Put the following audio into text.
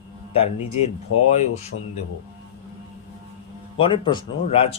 তার নিজের ভয় ও সন্দেহ। পরের প্রশ্ন, রাজ।